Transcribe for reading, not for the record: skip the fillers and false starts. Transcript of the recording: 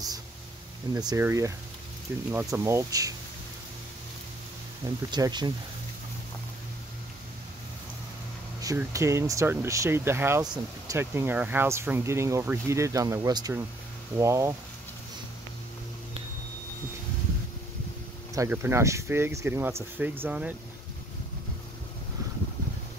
In this area, getting lots of mulch and protection. Sugar cane starting to shade the house and protecting our house from getting overheated on the western wall. Tiger Panache figs, getting lots of figs on it.